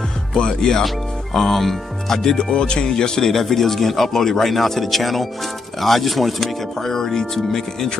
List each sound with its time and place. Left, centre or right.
0.3 s speech: centre
2.5 s speech: left